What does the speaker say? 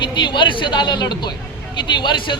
किती वर्ष झालं लढतोय, किती वर्ष.